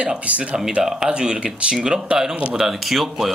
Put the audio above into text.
비슷합니다. 아주 이렇게 징그럽다 이런 것보다는 귀엽고요.